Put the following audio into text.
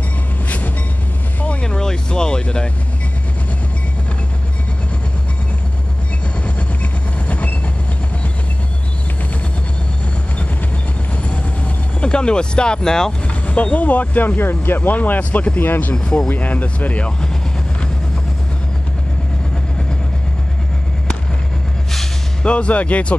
Pulling in really slowly today. Gonna come to a stop now, but we'll walk down here and get one last look at the engine before we end this video. Those gates will